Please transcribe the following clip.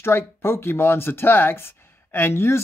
Strike Pokemon's attacks and use